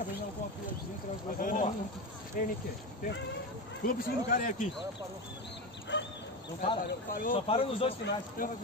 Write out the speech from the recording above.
Boa. Ei, Nick. Pula pro segundo cara aí aqui. Não para. Só para nos dois finais.